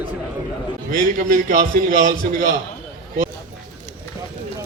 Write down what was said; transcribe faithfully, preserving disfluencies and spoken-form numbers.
వేదిక మీదకి ఆసీనులు కావాల్సిందిగా.